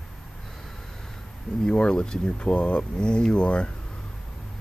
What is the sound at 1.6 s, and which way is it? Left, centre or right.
Speech, centre.